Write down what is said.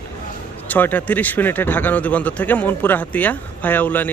6টা 30 মিনিটে ঢাকা নদীবন্দর থেকে মনপুরা হাতিয়া ভায়া উলানি।